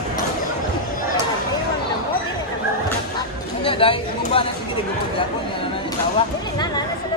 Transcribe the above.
Hindi, dahil kung ba na sige, ko japon, yan na asawa. Dili na sila.